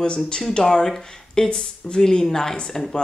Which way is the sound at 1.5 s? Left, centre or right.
Left.